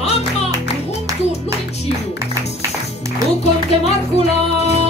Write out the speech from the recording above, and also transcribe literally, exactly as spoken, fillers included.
Mamma, lu cuntu lu vinciu. U conte Marcula.